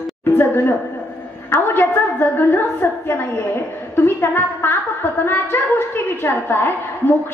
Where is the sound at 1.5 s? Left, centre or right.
Left.